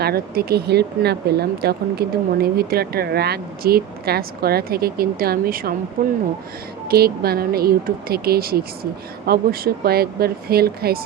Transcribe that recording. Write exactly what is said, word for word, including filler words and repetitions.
কারোর থেকে হেল্প না পেলাম, তখন কিন্তু মনের ভিতরে একটা রাগ, জিদ কাজ করা থেকে কিন্তু আমি সম্পূর্ণ কেক বানানো ইউটিউব থেকেই শিখছি। অবশ্য কয়েকবার ফেল খাইছি।